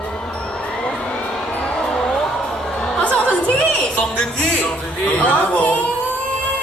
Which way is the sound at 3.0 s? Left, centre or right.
Left.